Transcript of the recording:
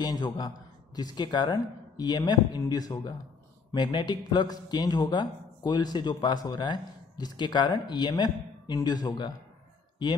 Change होगा, जिसके कारण ईएमएफ इंड्यूस होगा। Magnetic flux change होगा कोयल से जो पास हो रहा है, जिसके कारण ईएमएफ इंड्यूस होगा।